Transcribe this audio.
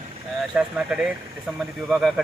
शासनाकडे, ते संबंधित विभागाकडे.